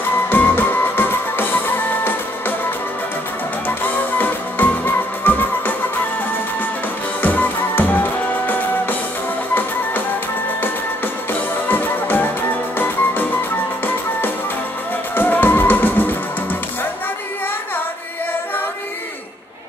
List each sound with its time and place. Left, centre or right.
0.3 s music: left
3.6 s music: left
7.2 s music: left
11.6 s music: left
15.1 s music: left